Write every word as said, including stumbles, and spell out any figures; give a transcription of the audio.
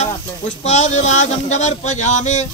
పుష్పాదివాసం సమర్పయామి.